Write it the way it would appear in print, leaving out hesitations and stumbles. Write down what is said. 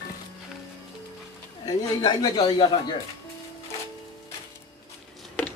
哎，你越叫越上劲儿。